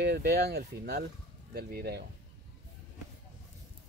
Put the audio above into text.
Ustedes vean el final del video.